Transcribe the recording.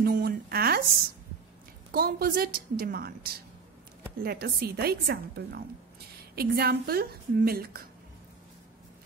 Known as composite demand. Let us see the example now. Example, milk.